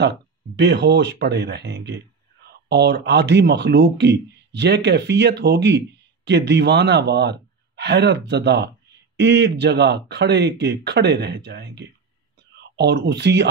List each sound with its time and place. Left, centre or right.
0.0 s speech: right